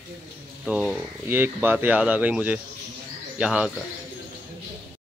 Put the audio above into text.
तो ये एक बात याद आ गई मुझे यहाँ आकर।